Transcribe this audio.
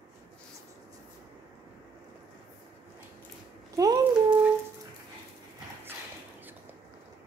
Kenzo.